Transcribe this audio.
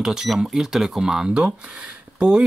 Accendiamo il telecomando, poi.